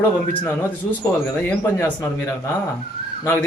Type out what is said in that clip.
కూడా పంపించినాను, అది చూసుకోవాలి కదా. ఏం పని చేస్తున్నారు మీరు అక్కడ? నాకు.